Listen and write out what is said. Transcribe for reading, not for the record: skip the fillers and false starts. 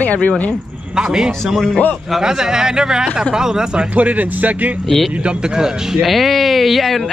Everyone here. Not me. Someone who Whoa. I never had that problem. That's why. You put it in second. Yeah. You dump the clutch. Yeah. Hey, yeah.